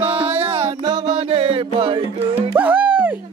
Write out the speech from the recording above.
माया नभने।